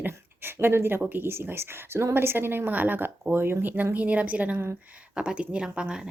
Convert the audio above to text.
Ganun din ako gigising, guys. So, nung umalis kanina yung mga alaga ko, nang hiniram sila ng kapatid nilang panganay.